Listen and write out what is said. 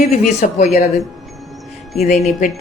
மீது வீசப்போகிறது. இதை நீ பெற்று.